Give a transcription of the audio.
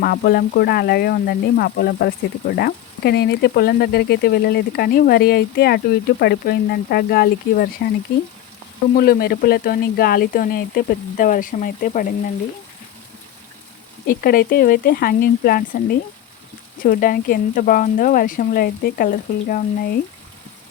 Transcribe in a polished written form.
మా పొలం కూడా అలాగే ఉందండి, మా పొలం పరిస్థితి కూడా. ఇంకా నేనైతే పొలం దగ్గరికి అయితే వెళ్ళలేదు, కానీ వరి అయితే అటు ఇటు పడిపోయిందంట గాలికి వర్షానికి. ఉరుములు మెరుపులతోని గాలితోని అయితే పెద్ద వర్షం అయితే పడిందండి. ఇక్కడైతే ఇవైతే హ్యాంగింగ్ ప్లాంట్స్ అండి. చూడ్డానికి ఎంత బాగుందో, వర్షంలో అయితే కలర్ఫుల్గా ఉన్నాయి.